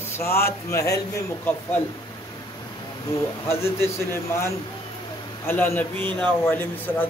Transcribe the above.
7 महल में मुकफ़्फ़ल। तो हज़रत सुलेमान अला नबीना।